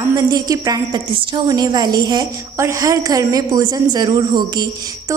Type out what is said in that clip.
राम मंदिर की प्राण प्रतिष्ठा होने वाली है और हर घर में पूजन ज़रूर होगी। तो।